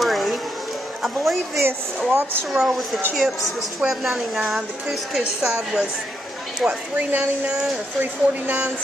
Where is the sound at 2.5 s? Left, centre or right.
Centre.